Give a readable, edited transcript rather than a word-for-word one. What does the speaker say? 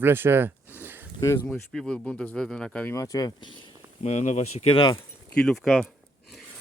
W lesie. Tu jest mój śpiwór Bundeswehry na karimacie. Moja nowa siekiera, kilówka.